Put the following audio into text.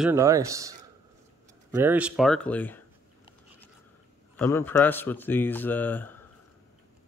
These are nice. Very sparkly. I'm impressed with these.